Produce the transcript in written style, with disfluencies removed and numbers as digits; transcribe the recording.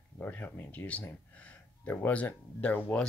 Lord help me in Jesus' name. There wasn't.